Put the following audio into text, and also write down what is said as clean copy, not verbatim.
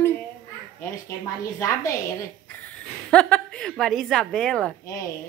Ela que é Maria Isabela. Maria Isabela? É.